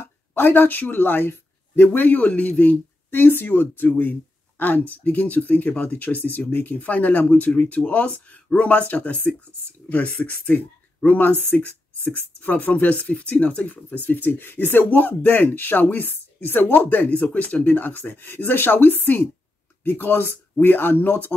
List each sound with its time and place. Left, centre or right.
0.0 s speech: left